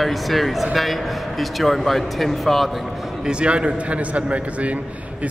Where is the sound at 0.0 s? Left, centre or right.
Centre.